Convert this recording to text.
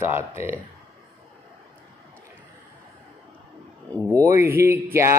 साथ। वो ही क्या।